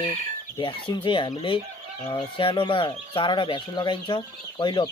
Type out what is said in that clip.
Vaccine चाहिँ हामीले सानोमा 4वटा भ्याक्सिन लगाइन्छ। पहिलो।